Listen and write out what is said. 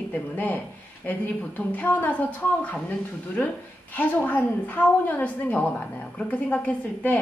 때문에 애들이 보통 태어나서 처음 갖는 두두를 계속 한 4, 5년을 쓰는 경우가 많아요. 그렇게 생각했을 때.